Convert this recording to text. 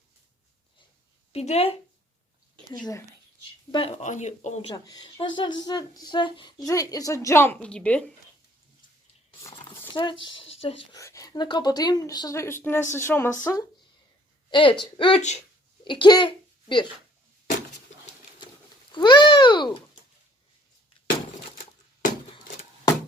Bir de ben ayı olacağım. Cam gibi. Kapatayım. Size üstüne sıçramasın. Evet. 3, 2, 1. Woo!